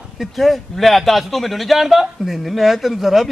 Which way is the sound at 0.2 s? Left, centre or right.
Centre.